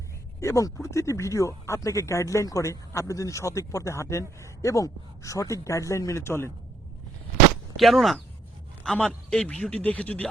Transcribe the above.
এবং প্রতিটি ভিডিও আপনাকে গাইডলাইন করে, আপনি যদি সঠিক পথে হাঁটেন এবং সঠিক গাইডলাইন মেনে চলেন। কেননা আমার এই ভিডিওটি দেখে যদি